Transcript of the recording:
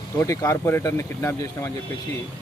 తోటి కార్పొరేటర్ని కిడ్నాప్ చేసినామని చెప్పేసి.